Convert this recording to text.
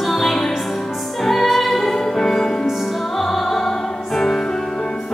Diners stared in stars.